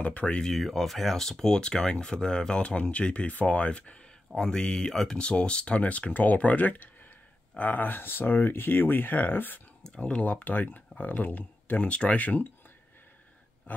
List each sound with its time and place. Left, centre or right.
0.0 s speech: left
0.5 s speech: centre; by 9.6 s left
9.8 s speech: centre